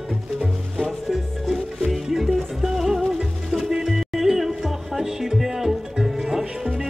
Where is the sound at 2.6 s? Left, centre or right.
Centre.